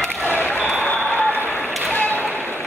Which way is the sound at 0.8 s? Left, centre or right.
Left.